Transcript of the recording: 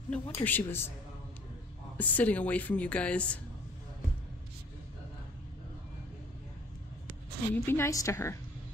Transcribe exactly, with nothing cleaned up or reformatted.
No wonder she was sitting away from you guys. You be nice to her.